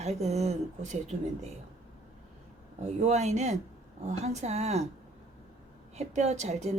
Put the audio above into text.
밝은 곳에 두면 돼요. 요 아이는 항상 햇볕 잘 드는.